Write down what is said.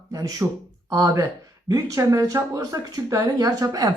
Yani şu AB. Büyük çembere çap olursa küçük dairenin yarıçapı en